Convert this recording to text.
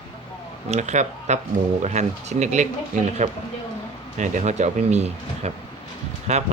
นะครับ ตับหมูก็หั่นชิ้นเล็กๆ นี่นะครับ เดี๋ยวเราจะเอาไปหมี่นะครับ ครับ